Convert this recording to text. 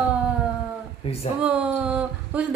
Who's that? Oh, who's